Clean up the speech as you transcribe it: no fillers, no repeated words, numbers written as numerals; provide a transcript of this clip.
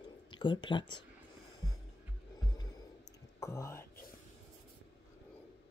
Good, Platz. Good.